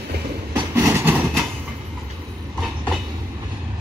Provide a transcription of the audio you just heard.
(no speech)